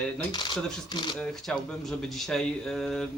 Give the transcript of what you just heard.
No i przede wszystkim chciałbym, żeby dzisiaj